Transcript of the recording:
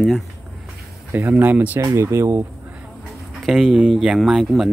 Nha. Thì hôm nay mình sẽ review cái dàn mai của mình.